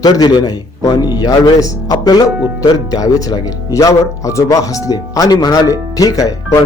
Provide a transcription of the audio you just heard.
उत्तर दिले नाही, पण यावेळेस आपल्याला उत्तर द्यावेच लागेल. यावर आजोबा हसले आणि म्हणाले, ठीक आहे, पण.